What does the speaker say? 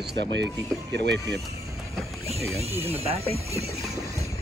That way it can get away from you. There you go. Even the backing?